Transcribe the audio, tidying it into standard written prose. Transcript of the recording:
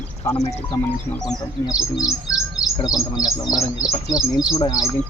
ఖానామెట్కి సంబంధించిన వాళ్ళు కొంత, మియాపూర్ ఇక్కడ కొంతమంది అట్లా ఉన్నారని చెప్పి పర్టికులర్ నేమ్స్ కూడా ఐడెంటిఫై.